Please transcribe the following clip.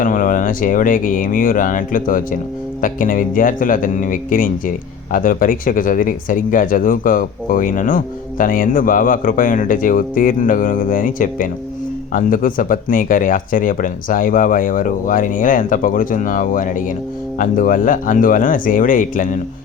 వలన షేవడేకు ఏమియూ రానట్లు తోచెను. తక్కిన విద్యార్థులు అతనిని వెక్కిరించిరి. అతడు పరీక్షకు సరిగ్గా చదువుకోకపోయినను తన యందు బాబా కృపయుండుటచే ఉత్తీర్ణుడగుదునని చెప్పెను. అందుకు సపత్నేకర్ ఆశ్చర్యపడెను. సాయిబాబా ఎవరు? వారినేల అంత పొగుడుచున్నావు అని అడిగెను. అందువలన సేవడే ఇట్లనెను.